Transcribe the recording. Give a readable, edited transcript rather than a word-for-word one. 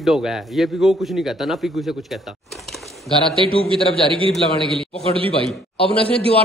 Dog है ये, Pigou कुछ नहीं कहता ना पिगू से कुछ कहता। घर आते ही ट्यूब की तरफ जा रही ग्रिप लगाने के लिए, पकड़ ली भाई। अब ना इसने दीवार।